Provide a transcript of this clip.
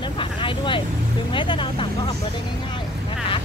และผ่านง่ายด้วย ถึงแม้จะดาวน์ต่ำก็ออกรถได้ง่ายๆนะคะ